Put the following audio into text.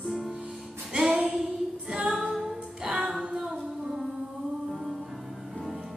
They don't come no more.